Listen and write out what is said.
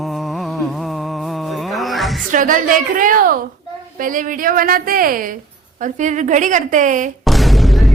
Struggle देख रहे हो? पहले वीडियो बनाते और फिर घड़ी करते.